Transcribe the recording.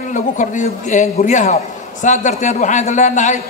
Lagu kordhiyo guryaha. Saa darteed waxaan idin leenahay.